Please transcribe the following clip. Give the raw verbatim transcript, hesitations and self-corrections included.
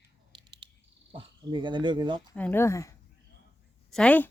ป่ะมีกันในเรื่องนี้เนาะ เบิ่งเด้อฮะ ใส่